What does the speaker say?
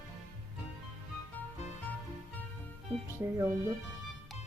3 seviye oldu.